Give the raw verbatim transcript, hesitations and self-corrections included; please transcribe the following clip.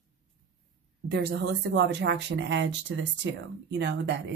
There's a holistic law of attraction edge to this too, you know, that